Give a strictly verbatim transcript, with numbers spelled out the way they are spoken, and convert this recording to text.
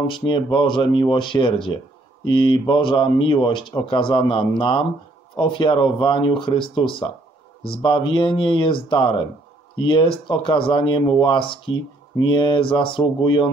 Wyłącznie Boże miłosierdzie i Boża miłość okazana nam w ofiarowaniu Chrystusa. Zbawienie jest darem, jest okazaniem łaski nie zasługującego.